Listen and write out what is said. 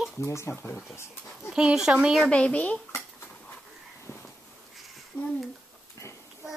You guys can't play with this. Can you show me your baby?